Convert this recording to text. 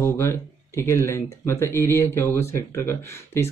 होगा, ठीक है, लेंथ मतलब एरिया क्या होगा सेक्टर का। तो।